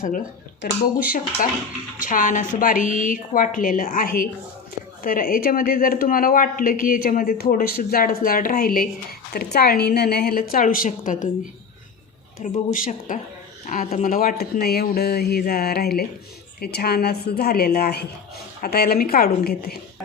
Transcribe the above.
सगळं. तर बघू शकता, छान असं बारीक वाटलेलं आहे. तर याच्यामध्ये जर तुम्हाला वाटलं की याच्यामध्ये थोडंसं जाड जाड राहिले, तर चाळणीनं ना ह्याला चाळू शकता तुम्ही. तर बघू शकता, आता मला वाटत नाही एवढं हे राहिले, हे छान असं झालेलं आहे. आता याला मी काढून घेते.